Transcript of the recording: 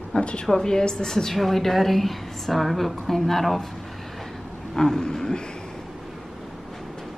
After 12 years, this is really dirty, so I will clean that off.